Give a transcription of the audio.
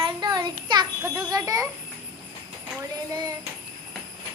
ഒരു ചക്കതുകട്. ഓളില്.